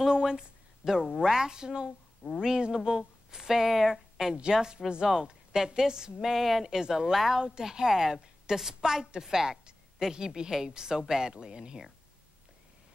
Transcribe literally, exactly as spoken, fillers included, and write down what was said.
Influence the rational, reasonable, fair, and just result that this man is allowed to have despite the fact that he behaved so badly in here.